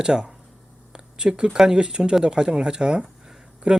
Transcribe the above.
하자. 즉 극한 이것이 존재한다고 가정을 하자. 그럼.